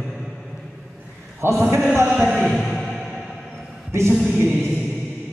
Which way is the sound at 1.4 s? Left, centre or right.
Right.